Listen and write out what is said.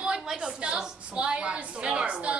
Lego stuff, wires, metal stuff.